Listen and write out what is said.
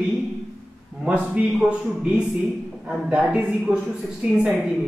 Must be equals to DC and that is equals to 16 cm.